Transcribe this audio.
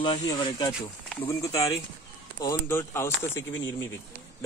Allahi ve berekatuhu. Bugünkü tarih 14 Ağustos 2021.